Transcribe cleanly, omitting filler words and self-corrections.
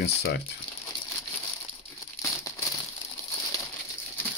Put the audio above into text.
Inside.